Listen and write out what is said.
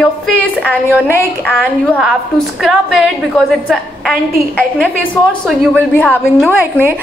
Your face and your neck, and you have to scrub it because it's an anti-acne face wash, so you will be having no acne.